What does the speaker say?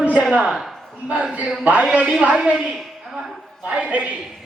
கும்பாபிஷேகம். வாயிலடி வாயிலடி வாயிலடி.